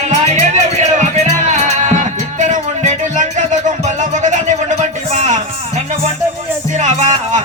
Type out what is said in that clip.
ఏ దేవుడు ఎడబాపేనా? ఇద్దరం ఉండేటి లంకల కొంపల్ల ఒకదాన్ని ఉండమంటివా, నన్ను ఒంటరి చేసినావా?